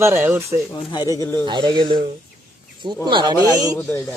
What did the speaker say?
উঠছে। হাইরে গেল। হাইরা গেল। সুত মারানি।